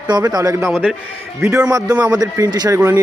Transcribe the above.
হবে, তাহলে কিন্তু আমাদের ভিডিওর মাধ্যমে আমাদের প্রিন্টি শাড়িগুলো নিয়ে।